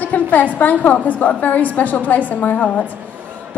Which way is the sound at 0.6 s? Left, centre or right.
Left.